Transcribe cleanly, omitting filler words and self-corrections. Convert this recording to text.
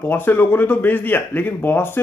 बहुत से लोगों ने तो बेच दिया, लेकिन बहुत से